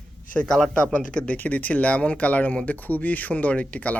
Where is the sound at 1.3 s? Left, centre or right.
Left.